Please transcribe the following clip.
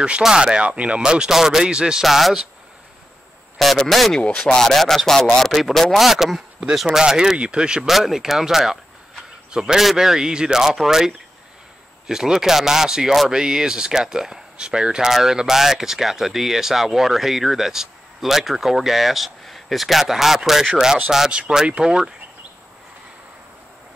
Slide out. You know, most RVs this size have a manual slide out. That's why a lot of people don't like them. But this one right here, you push a button, it comes out. So very, very easy to operate. Just look how nice the RV is. It's got the spare tire in the back. It's got the DSI water heater that's electric or gas. It's got the high pressure outside spray port.